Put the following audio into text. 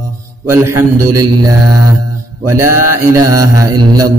വൽഹംദുലില്ലാഹ് വലാ ഇലാഹ.